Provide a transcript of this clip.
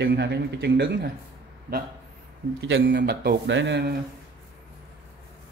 Chân thôi, cái chân đứng thôi đó, cái chân bạch tuộc để nó.